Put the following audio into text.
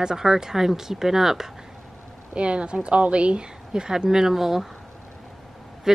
Has a hard time keeping up, and I think Ollie, we've had minimal.